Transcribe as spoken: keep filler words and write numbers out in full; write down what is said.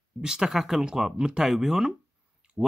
ቢስተካከል እንኳ የምታዩ ቢሆንም።